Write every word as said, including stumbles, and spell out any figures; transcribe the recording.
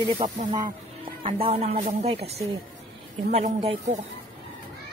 Bili pa po na ang dahon ng malunggay kasi yung malunggay ko.